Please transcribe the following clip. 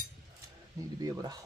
Need to be able to